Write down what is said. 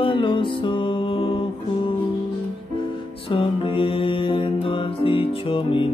A los ojos, sonriendo has dicho mi